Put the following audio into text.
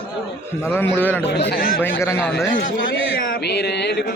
43,000 అంటే ఫ్రెండ్స్, భయంకరంగా ఉంది.